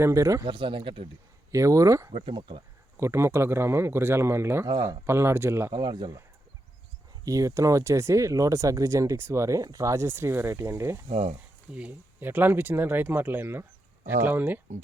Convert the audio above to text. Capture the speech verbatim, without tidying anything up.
ఏం పేరు? నరసాని వెంకటరెడ్డి. ఏ ఊరు? గొట్టి మొక్కల. గొట్టుముక్కల గ్రామం, గురజాల మండలం, ఆ, పల్నాడు జిల్లా. పల్నాడు జిల్లా. ఈ విత్తనం వచ్చేసి లోటస్ అగ్రిజెనెటిక్స్ వారి రాజశ్రీ వెరైటీ అండి. ఆ. ఈ ఎట్లా అనిపించిందని రైతు మాటలు ఎట్లా ఉంది?